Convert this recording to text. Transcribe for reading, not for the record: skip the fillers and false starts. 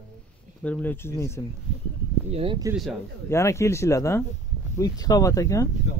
1 million 300 ming so'm. Yana ham kelishamiz. Yana kelishiladi, ha? Bu ikki qavat ekan.